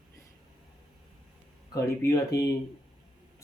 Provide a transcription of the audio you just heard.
કઢી પીવાથી.